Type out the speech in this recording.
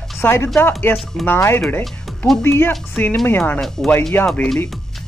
Saritha S നായരുടെ പുതിയ സിനിമയാണ് വയ്യാവേലി.